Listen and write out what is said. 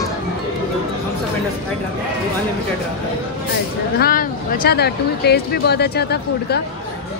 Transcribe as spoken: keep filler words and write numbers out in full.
Thums Up and Sprite रहता है, वो अनलिमिटेड रहता है। अच्छा, हाँ, अच्छा था, टू टेस्ट भी बहुत अच्छा था फूड का।